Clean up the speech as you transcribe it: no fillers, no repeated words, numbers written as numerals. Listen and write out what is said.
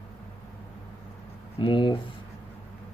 Move.